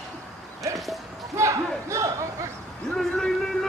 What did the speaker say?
일로 일로 일로 일로.